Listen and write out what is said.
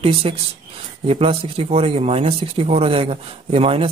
56, ये प्लस 64 है, ये माइनस 64 हो जाएगा, ये माइनस।